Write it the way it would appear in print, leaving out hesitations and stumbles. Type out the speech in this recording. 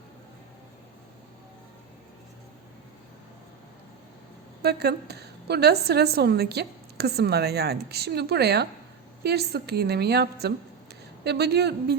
Bakın burada sıra sonundaki kısımlara geldik. Şimdi buraya bir sık iğnemi yaptım ve